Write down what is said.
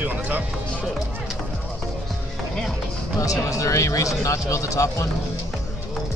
On the top. Was there any reason not to build the top one?